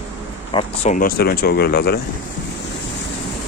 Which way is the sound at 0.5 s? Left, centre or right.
Left.